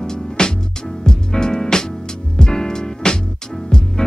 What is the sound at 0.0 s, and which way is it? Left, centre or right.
Music, centre.